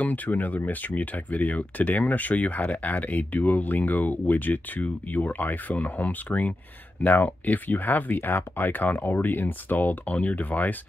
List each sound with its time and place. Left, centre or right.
0.0 s speech: left